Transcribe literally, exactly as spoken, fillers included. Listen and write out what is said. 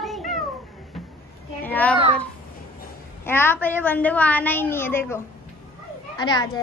यहाँ पर यहाँ पर ये बंदे को आना ही नहीं है, देखो. अरे, आ जाए.